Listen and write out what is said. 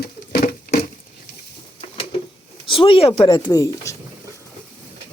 Своє вперед виїдь.